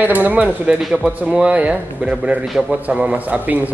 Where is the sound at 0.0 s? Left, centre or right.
Right.